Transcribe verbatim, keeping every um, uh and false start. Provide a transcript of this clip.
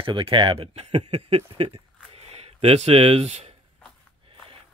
Of the cabin. This is